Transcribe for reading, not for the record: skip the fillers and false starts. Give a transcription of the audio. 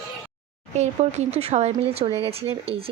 এরপর কিন্তু সবাই মিলে চলে গেছিলাম এই যে।